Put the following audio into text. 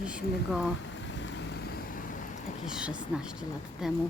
Kupiliśmy go jakieś 16 lat temu.